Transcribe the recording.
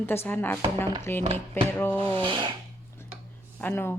Punta sana ako ng clinic pero ano,